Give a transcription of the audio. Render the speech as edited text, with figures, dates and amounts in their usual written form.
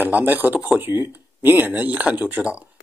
蓝白合的破局，明眼人一看就知道。